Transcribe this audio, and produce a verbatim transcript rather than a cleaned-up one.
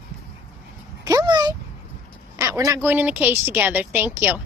Come on. Uh, we're not going in the cage together. Thank you.